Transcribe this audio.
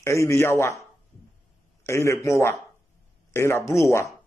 Ẹ̀yin nìyá wa, ẹ̀yin lẹ̀gbọ́n wa, ẹ̀yin làbúrò wa.